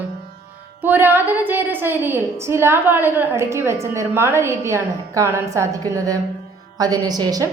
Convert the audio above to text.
പുരാതന ചേരശൈലിയിൽ ശിലാപാളികൾ അടുക്കി വെച്ച നിർമ്മാണ രീതിയാണ് കാണാൻ സാധിക്കുന്നത്. അതിനുശേഷം.